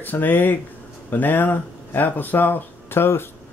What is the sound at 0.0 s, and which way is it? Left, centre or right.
Speech, left.